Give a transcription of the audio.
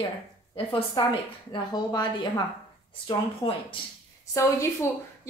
Here for stomach, the whole body, huh? Strong point. So if